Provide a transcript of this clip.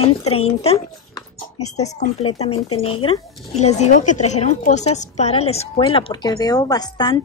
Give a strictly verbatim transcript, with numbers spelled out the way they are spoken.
En treinta. Esta es completamente negra. Y les digo que trajeron cosas para la escuela porque veo bastante.